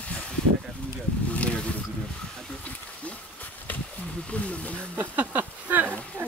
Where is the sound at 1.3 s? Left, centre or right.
Left.